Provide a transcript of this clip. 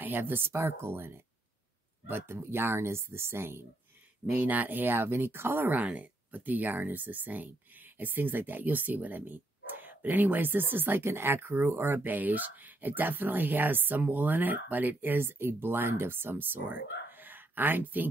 Have the sparkle in it, but the yarn is the same. May not have any color on it, but the yarn is the same. It's things like that. You'll see what I mean. But anyways, this is like an ecru or a beige. It definitely has some wool in it, but it is a blend of some sort. I'm thinking